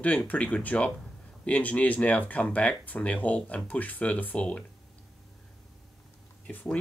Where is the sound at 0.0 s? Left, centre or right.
Left.